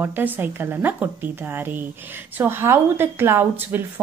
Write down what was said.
Water cycle ಅನ್ನ ಕೊಟ್ಟಿದ್ದಾರೆ. So how the clouds will